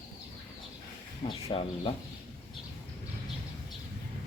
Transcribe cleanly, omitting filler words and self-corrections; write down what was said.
মাশাআল্লাহ।